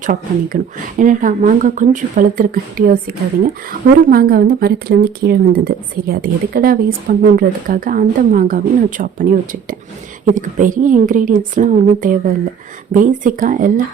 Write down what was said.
சாப் பண்ணிக்கணும். என்னடா மாங்காய் கொஞ்சம் பழுத்திருக்குன்ட்டு யோசிக்காதீங்க. ஒரு மாங்காய் வந்து மரத்துலேருந்து கீழே வந்தது. சரி, அது எதுக்கடா வேஸ்ட் பண்ணுன்றதுக்காக அந்த மாங்காவையும் நான் சாப் பண்ணி வச்சுக்கிட்டேன். இதுக்கு பெரிய இன்க்ரீடியன்ஸ்லாம் ஒன்றும் தேவையில்லை. பேசிக்காக எல்லா